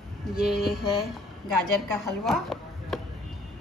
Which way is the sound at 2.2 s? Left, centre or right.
Centre.